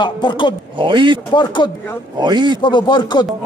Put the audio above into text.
Porco, oi, porco, oi, proprio porco.